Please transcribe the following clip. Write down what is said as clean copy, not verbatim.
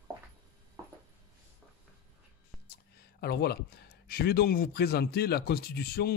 Alors voilà, je vais donc vous présenter la constitution